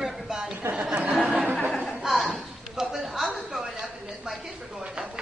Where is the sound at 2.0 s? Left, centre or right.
Centre.